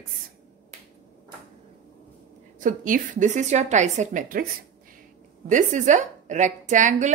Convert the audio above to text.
So if this is your tieset matrix, this is a rectangular